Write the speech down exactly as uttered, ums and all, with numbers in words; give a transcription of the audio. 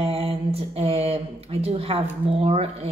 And um, I do have more.